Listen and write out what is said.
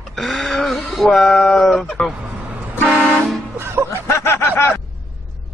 Wow.